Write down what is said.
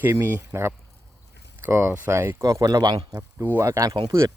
เคมีนะครับ ก็ใส่ก็ควรระวังครับดูอาการของพืช